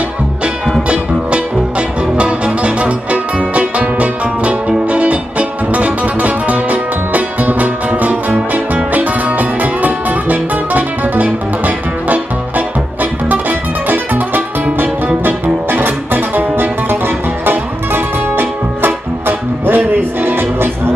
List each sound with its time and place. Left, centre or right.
0.8 s music: right